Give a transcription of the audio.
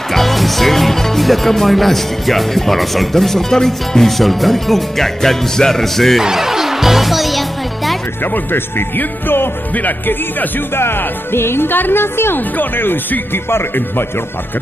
Carrusel y la cama elástica para saltar, saltar y saltar y nunca cansarse. Y no podía faltar. Estamos despidiendo de la querida ciudad de Encarnación con el City Park, el mayor parque.